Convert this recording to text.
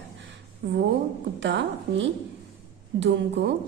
वो कुत्ता अपनी दुम को।